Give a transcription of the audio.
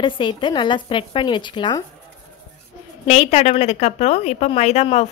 சேர்த்து நல்லா ஸ்ப்ரெட் பண்ணி வச்சுக்கலாம். நெய் தடவுனதுக்கப்புறம் இப்போ மைதா மாவு.